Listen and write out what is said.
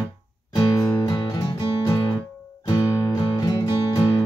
(no speech)